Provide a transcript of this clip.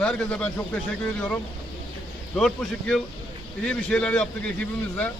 Herkese ben çok teşekkür ediyorum. 4,5 yıl iyi bir şeyler yaptık ekibimizle.